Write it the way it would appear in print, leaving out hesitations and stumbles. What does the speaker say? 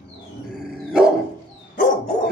(no speech)